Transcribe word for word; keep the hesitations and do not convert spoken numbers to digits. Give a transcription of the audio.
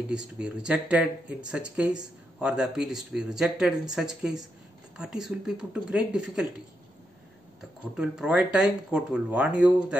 Is to be rejected in such case, or the appeal is to be rejected in such case, the parties will be put to great difficulty. The court will provide time, court will warn you that.